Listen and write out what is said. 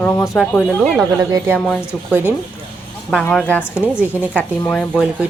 ৰঙচুৱা কৰি ল'লোঁ। লগে লগে এতিয়া মই যোগ কৰি দিম বাঁহৰ গাজখিনি, যিখিনি কাটি মই বইল কৰি।